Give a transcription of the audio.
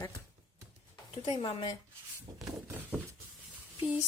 Tak. Tutaj mamy.